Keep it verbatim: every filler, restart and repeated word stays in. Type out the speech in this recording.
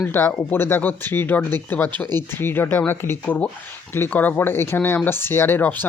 উপরে দেখো three dot দেখতে পাচ্ছ, এই থ্রি ডটে আমরা ক্লিক করব। ক্লিক করার পরে এখানে আমরা শেয়ারের অপশান।